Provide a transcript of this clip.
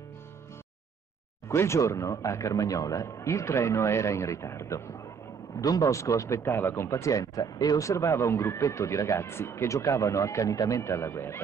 Quel giorno, a Carmagnola, il treno era in ritardo. Don Bosco aspettava con pazienza e osservava un gruppetto di ragazzi che giocavano accanitamente alla guerra.